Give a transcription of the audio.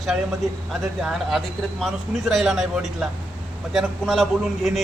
शाळेमध्ये अधिकृत माणूस कुणीच राहिला नाही बॉडीतला. मग त्यांना कुणाला बोलून घेणे.